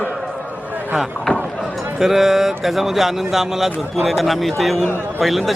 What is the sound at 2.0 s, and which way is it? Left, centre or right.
Speech, centre.